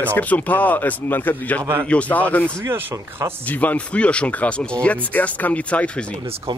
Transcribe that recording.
Es gibt so ein paar, man kann, Jost Arens, früher schon krass. Die waren früher schon krass und jetzt erst kam die Zeit für sie. Und es kommt